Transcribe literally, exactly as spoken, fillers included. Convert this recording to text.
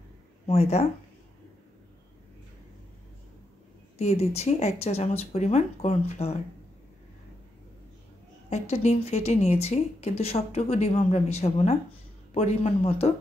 ময়দা, দিয়ে দিচ্ছি এক চা চামচ পরিমাণ কর্নফ্লাওয়ার। একটা ডিম ফেটে নিয়েছি, কিন্তু সবটুকু ডিম আমরা মেশাবো না, পরিমাণ মতো।